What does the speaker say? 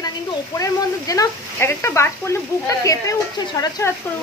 না, কিন্তু ওপরের মধ্যে যেন এক একটা বাজ পড়লে বুকটা কেঁপে উঠছে, ছড়াত ছড়াত করে।